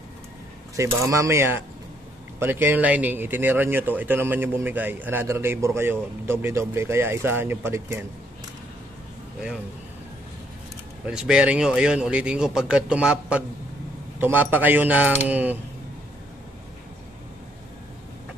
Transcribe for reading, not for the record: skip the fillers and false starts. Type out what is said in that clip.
Kasi baka mamaya, palit kayo yung lining, itinira nyo to, ito naman yung bumigay, another labor kayo, doble-doble, kaya isahan yung palit niyan. Ayun. Release bearing nyo, ayun, ulitin ko, pagka tumapa kayo ng